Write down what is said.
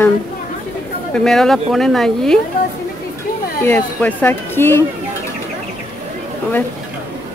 Primero la ponen allí y después aquí. A ver.